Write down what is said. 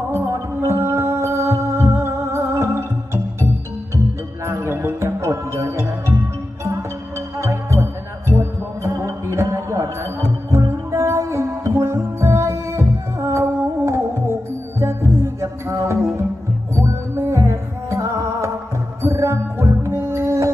ดมา รูปร่างอย่างมึงยังอดอีกเหรอเนี่ยฮะ ไม่อดแล้วนะอ้วนท้วมสมบูรณ์ดีแล้วนะยอดนะ คุณได้คุณใน เรา จะเทียบเท่า คุณแม่ข้า พระคุณเนื้